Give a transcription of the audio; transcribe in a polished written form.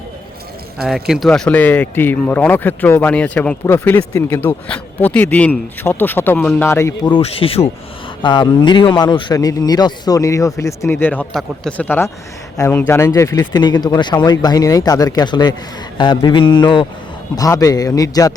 কিন্তু আসলে একটি রণক্ষেত্র বানিয়েছে এবং পুরো ফিলিস্তিন কিন্তু প্রতিদিন শত শত নারী, পুরুষ, শিশু, নিরীহ মানুষ, নিরস্ত্র নিরীহ ফিলিস্তিনিদের হত্যা করতেছে তারা। এবং জানেন যে ফিলিস্তিনি কিন্তু কোনো সামরিক বাহিনী নেই, তাদেরকে আসলে বিভিন্নভাবে নির্যাতন।